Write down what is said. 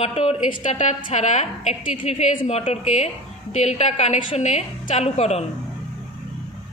Motor starter ছাড়া একটি three phase মোটরকে delta কানেকশনে চালুকরণ।